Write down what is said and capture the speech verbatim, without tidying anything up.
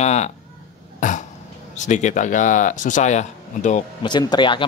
Sedikit agak susah ya untuk mesin teriaknya.